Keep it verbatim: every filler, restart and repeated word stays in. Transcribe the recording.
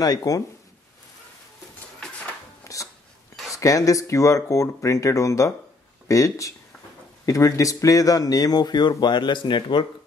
Icon. Scan this Q R code printed on the page. It will display the name of your wireless network.